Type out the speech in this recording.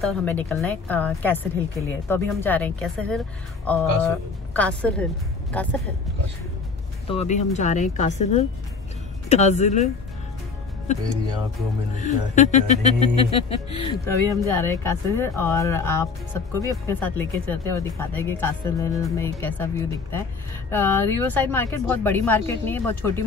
और हमें निकलना है कैसल हिल के लिए। तो अभी हम जा रहे हैं कैसल हिल और कासल हिल, तो अभी हम जा रहे हैं कासल हिल, कासल हिल। मेरी आंखों में नशा है जाने। तो अभी हम जा रहे हैं कासल हिल और आप सबको भी अपने साथ लेके चलते हैं और दिखाते हैं कि कासल हिल में कैसा व्यू दिखता है। River side market बहुत बड़ी मार्केट नहीं है, बहुत छोटी।